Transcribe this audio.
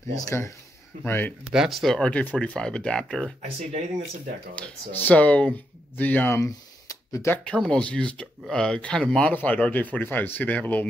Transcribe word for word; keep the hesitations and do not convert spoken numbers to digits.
These guys, right? That's the R J forty-five adapter. I saved anything that's a deck on it. So, so the um, the D E C terminals used uh, kind of modified R J forty-five. See, they have a little